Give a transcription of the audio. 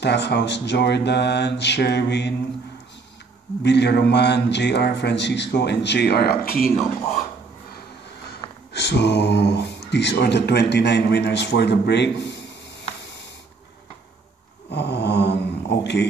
Stackhouse Jordan, Sherwin, Villaroman, JR Francisco, and JR Aquino. So these are the 29 winners for the break. Okay.